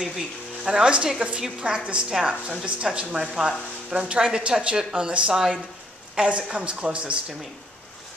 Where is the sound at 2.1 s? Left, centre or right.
Centre.